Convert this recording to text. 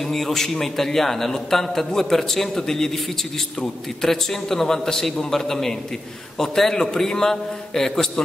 Un'Hiroshima italiana, l'82% degli edifici distrutti, 396 bombardamenti. Otello prima, questo